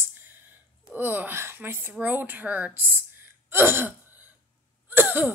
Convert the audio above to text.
Ugh, my throat hurts. Ugh.